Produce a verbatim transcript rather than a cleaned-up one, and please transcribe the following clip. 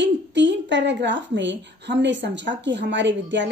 इन तीन पैराग्राफ में हमने समझा कि हमारे विद्यालय।